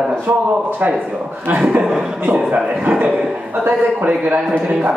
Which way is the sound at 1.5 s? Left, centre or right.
Centre.